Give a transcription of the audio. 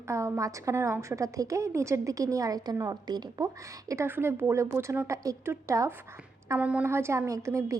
মাঝখানের অংশটা থেকে নিচের দিকে নিয়ে আরেকটা নট দিয়ে নেব। এটা আসলে বলে বোঝানোটা একটু টাফ। আমার মনে হয় যে আমি একদমই।